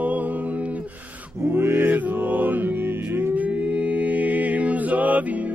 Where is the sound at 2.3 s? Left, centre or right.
Right.